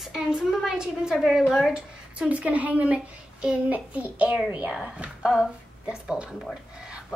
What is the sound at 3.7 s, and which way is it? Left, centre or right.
Child singing, right.